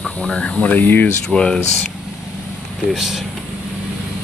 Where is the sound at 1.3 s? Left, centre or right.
Centre.